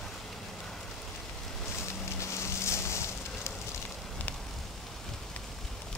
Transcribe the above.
(no speech)